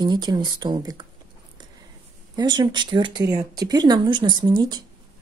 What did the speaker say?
Соединительный столбик. Вяжем четвертый ряд. Теперь нам нужно сменить.